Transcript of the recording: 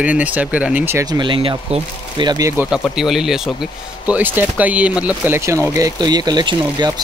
इस टाइप के running shades मिलेंगे आपको। फिर अब ये गोटापट्टी वाली लेस होगी, तो इस टाइप का ये मतलब कलेक्शन हो गया। एक तो ये कलेक्शन हो गया। आप।